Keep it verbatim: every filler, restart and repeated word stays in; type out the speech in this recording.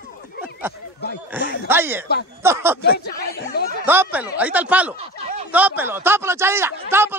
Ay, tópelo, tópelo, ahí está el palo. Tópelo, tópelo, Chaía, tópelo.